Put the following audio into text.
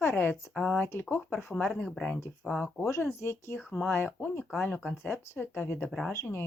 Творець кількох парфумерних брендів, кожен з яких має унікальну концепцію та відображення.